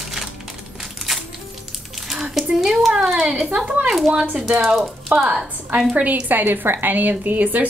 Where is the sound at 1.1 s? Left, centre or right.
Centre.